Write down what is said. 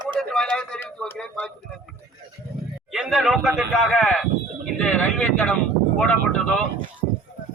கூட்டத்தின் வாயிலாக தெரிவித்துக் கொள்கிறேன். வாய்ப்புக்கு நன்றி. எந்த நோக்கத்திற்காக இந்த ரயில்வே தடம் போடப்பட்டதோ.